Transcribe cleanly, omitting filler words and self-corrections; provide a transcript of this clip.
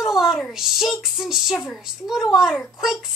Little Otter shakes and shivers. Little Otter quakes.